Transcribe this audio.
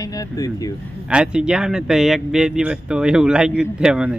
નતું થયું. આથી ગયા ને તો એક બે દિવસ તો એવું લાગ્યું જ છે મને.